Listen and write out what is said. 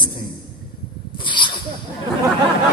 Thing.